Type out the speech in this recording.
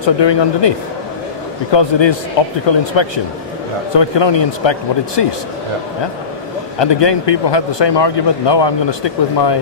Doing underneath, because it is optical inspection. So it can only inspect what it sees. Yeah? And again, people had the same argument, no, I'm going to stick with my